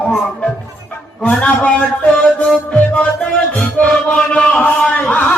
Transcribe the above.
ঘনাবর্ত দুঃখে কত মন হয়।